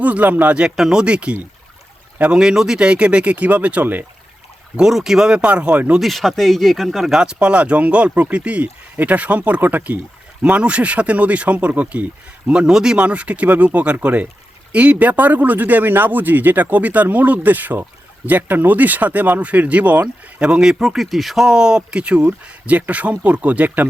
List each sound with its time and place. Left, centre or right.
0.0 s speech: centre
4.8 s speech: centre
6.0 s speech: centre